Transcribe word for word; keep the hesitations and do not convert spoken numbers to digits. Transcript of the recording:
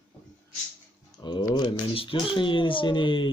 Oo, hemen istiyorsun yenisini.